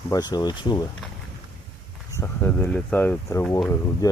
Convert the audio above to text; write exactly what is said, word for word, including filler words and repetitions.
Бачили, чули. Шахеди літають, тривоги гудять.